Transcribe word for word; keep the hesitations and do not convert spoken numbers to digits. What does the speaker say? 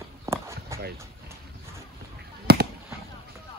Right.